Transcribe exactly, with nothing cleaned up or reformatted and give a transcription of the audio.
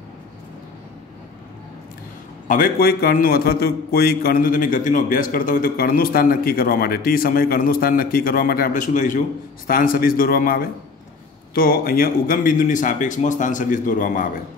હવે કોઈ કણનું અથવા તો કોઈ કણનું તમે ગતિનો અભ્યાસ કરતા હોય તો કણનું સ્થાન નક્કી કરવા માટે, ટી સમયે કણનું સ્થાન નક્કી કરવા માટે આપણે શું લઈશું? સ્થાન સદિશ દોરવામાં આવે. તો અહીંયા ઉગમ બિંદુની સાપેક્ષમાં સ્થાન સદિશ દોરવામાં આવે.